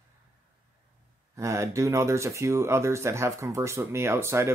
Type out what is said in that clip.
I do know there's a few others that have conversed with me outside